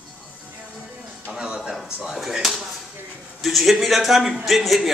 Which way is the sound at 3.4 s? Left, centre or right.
Centre.